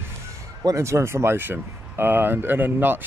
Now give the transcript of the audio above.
Went into information, and in a nutshell,